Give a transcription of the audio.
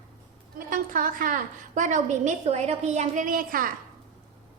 ไม่ต้องท้อค่ะ ว่าเราบีบไม่สวยเราพยายามเรื่อยๆค่ะ